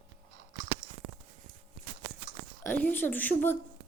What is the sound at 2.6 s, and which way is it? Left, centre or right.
Speech, centre.